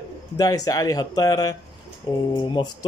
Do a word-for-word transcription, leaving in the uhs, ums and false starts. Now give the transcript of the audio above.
دايسة عليها الطيرة ومفطومة.